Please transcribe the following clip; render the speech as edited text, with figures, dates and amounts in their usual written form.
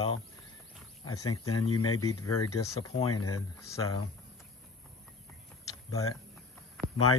I think then you may be very disappointed. So, but my